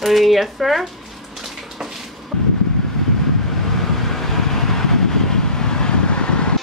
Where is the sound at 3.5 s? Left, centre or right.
Centre; by 6.5 s left.